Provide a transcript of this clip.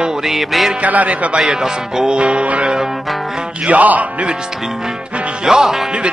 Och det blir kallare för varje dag som går. Ja, nu är det slut. Ja, nu är